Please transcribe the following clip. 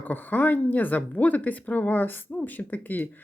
Кохання, заботитись про вас. Ну, в общем, такий.